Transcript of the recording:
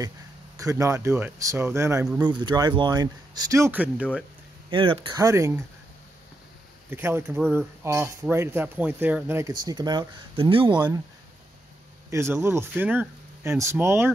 Could not do it. So then I removed the drive line, still couldn't do it. Ended up cutting the catalytic converter off right at that point there, and then I could sneak them out. The new one is a little thinner and smaller.